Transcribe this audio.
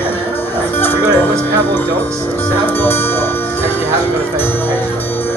You got it. What's Pavlov Dogs? Pavlov's Dogs. And you haven't got a Facebook page.